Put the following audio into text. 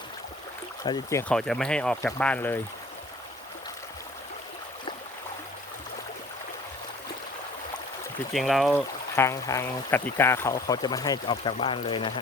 แล้วจริงๆเขาจะไม่ให้ออกจากบ้านเลย จริงๆแล้วทางกติกาเขาจะไม่ให้ออกจากบ้านเลยนะฮะ